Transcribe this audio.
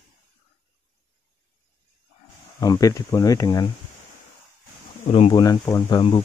Hampir dipenuhi dengan rumpunan pohon bambu.